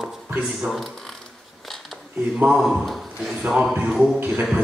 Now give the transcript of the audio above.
Présidents et membres des différents bureaux qui représentent.